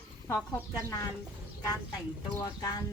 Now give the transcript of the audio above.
พอคบกันนานการแต่งตัวการ